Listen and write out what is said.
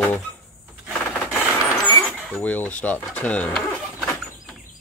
The wheel will start to turn.